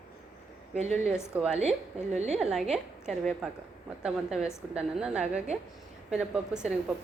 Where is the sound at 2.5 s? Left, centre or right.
Centre.